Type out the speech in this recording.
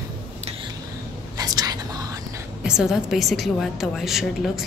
Let's try them on. So that's basically what the white shirt looks